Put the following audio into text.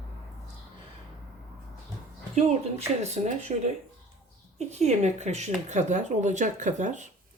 Yoğurdun içerisine şöyle 2 yemek kaşığı kadar olacak kadar.